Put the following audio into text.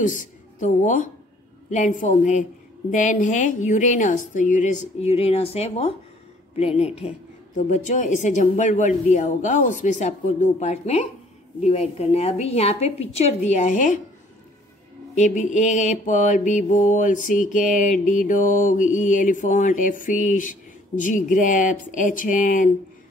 तो वो लैंडफॉर्म है। Then है यूरेनस, तो यूरेनस है वो प्लेनेट है। तो बच्चों, इसे जंबल वर्ड दिया होगा, उसमें से आपको दो पार्ट में डिवाइड करना है। अभी यहाँ पे पिक्चर दिया है, A B A apple, B ball, C cat, D dog, E elephant, F fish, G grapes, H hen।